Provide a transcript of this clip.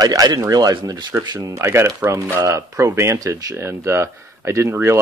I didn't realize in the description, I got it from ProVantage, and I didn't